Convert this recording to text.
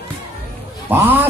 Pas.